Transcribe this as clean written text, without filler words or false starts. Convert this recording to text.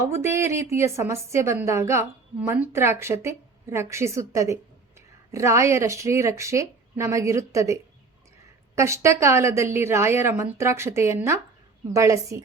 ಯಾವುದೇ ರೀತಿಯ ಸಮಸ್ಯೆ ಬಂದಾಗ ಮಂತ್ರಾಕ್ಷತೆ ರಕ್ಷಿಸುತ್ತದೆ. ರಾಯರ ಶ್ರೀರಕ್ಷೆ ನಮಗಿರುತ್ತದೆ. ಕಷ್ಟಕಾಲದಲ್ಲಿ ರಾಯರ ಮಂತ್ರಾಕ್ಷತೆಯನ್ನು ಬಳಸಿ.